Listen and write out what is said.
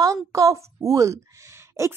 Hunk of wool.